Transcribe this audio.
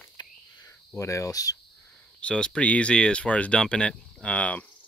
What else? So it's pretty easy as far as dumping it.